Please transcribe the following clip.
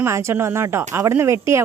വാങ്ങിച്ചോണ്ട് വന്ന കേട്ടോ. അവിടുന്ന് വെട്ടിയാ.